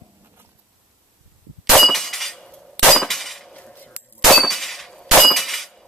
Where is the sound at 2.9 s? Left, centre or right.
Centre.